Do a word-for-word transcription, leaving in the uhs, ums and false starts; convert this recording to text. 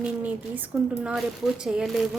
నిన్ను తీసుకుంటున్నావు, రేపు చేయలేవు.